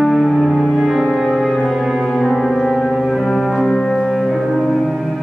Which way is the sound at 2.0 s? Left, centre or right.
Centre.